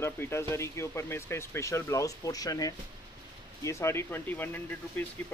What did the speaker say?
पूरा पीटा जरी के ऊपर में इसका special blouse portion है। ये साड़ी 2100 रुपीज़ की।